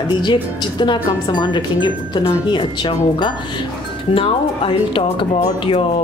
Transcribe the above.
दीजिए, जितना कम सामान रखेंगे उतना ही अच्छा होगा। Now I will talk about your